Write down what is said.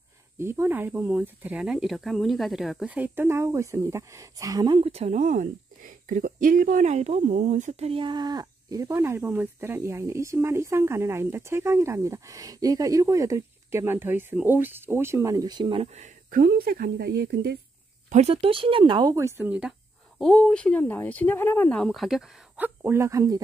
2번 알보 몬스테라는 이렇게 무늬가 들어갔고 세입도 나오고 있습니다. 49,000원. 그리고 1번 알보 몬스테리아. 1번 알보 몬스테라 이 아이는 20만원 이상 가는 아이입니다. 최강이랍니다. 얘가 7, 8개만 더 있으면 50만원, 60만원 금세 갑니다. 얘 근데 벌써 또 신엽 나오고 있습니다. 오, 신엽 나와요. 신엽 하나만 나오면 가격 확 올라갑니다.